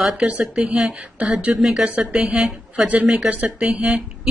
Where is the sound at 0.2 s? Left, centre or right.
Right.